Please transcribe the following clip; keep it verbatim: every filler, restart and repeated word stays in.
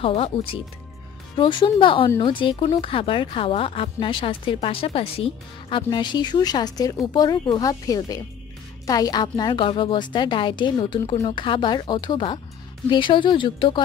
হওয়া উচিত। রসুন বা অন্য যে কোনো খাবার খাওয়া আপনার স্বাস্থ্যের পাশাপাশি আপনার শিশুর স্বাস্থ্যের উপরও প্রভাব ফেলবে। তাই আপনার গর্ভাবস্থার ডায়েটে নতুন কোনো খাবার অথবা ভেষজ যুক্ত।